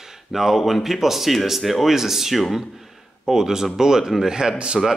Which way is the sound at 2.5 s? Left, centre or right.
Centre.